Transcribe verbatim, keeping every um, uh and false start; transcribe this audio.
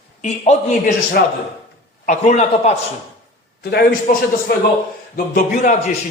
I od niej bierzesz rady. A król na to patrzy. To tak jakbyś poszedł do swojego, do, do biura, gdzie